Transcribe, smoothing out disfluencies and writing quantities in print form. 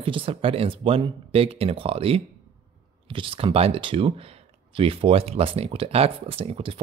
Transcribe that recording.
You could just write it as one big inequality. You could just combine the two, 3/4 less than or equal to x less than or equal to